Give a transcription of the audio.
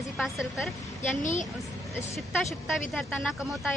पासलकर यांनी शिकता शिकता विद्यार्थ्यांना कमवता.